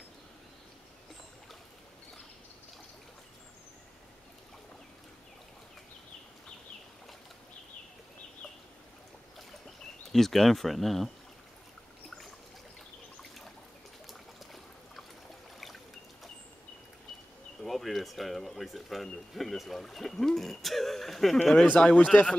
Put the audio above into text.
He's going for it now. The wobbliness kind of what makes it fun in this one. There is, I was definitely.